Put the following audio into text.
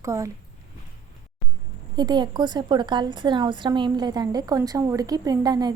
ఇది ఎక్కువసేపు ఉడకాల్సిన అవసరం ఏం లేదండి. కొంచెం ఉడికి పిండి అనేది.